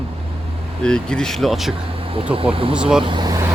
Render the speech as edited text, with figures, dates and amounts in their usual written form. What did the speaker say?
Girişli açık otoparkımız var.